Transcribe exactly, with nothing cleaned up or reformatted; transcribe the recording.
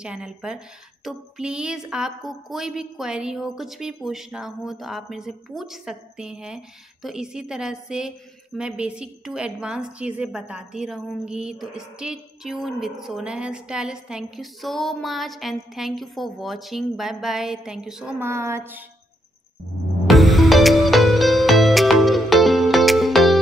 Channel पर। तो please आपको कोई भी क्वेरी हो, कुछ भी पूछना हो तो आप मेरे से पूछ सकते हैं। तो इसी तरह से मैं basic to advance चीज़ें बताती रहूँगी। तो stay tune with Sona hair stylist. Thank you so much and thank you for watching. Bye bye, thank you so much.